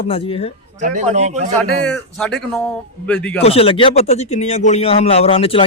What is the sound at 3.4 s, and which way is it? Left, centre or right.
A man's voice, left.